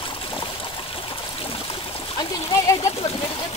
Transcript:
ಅಂಚೆ ಜತ್ತು ಬರ್ತೀನಿ.